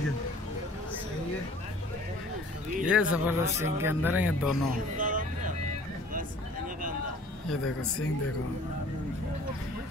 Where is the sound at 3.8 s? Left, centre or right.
Centre.